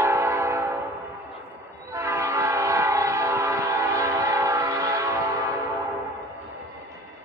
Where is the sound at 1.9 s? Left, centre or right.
Centre.